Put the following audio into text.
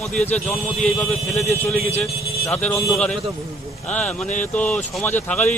দিয়েছে, জন্ম দিয়ে এইভাবে ফেলে দিয়ে চলে গেছে রাতের অন্ধকারে। হ্যাঁ, মানে এ তো সমাজে থাকারই।